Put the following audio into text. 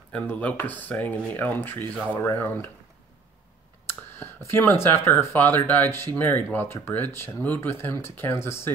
and the locusts sang in the elm trees all around. A few months after her father died, she married Walter Bridge and moved with him to Kansas City.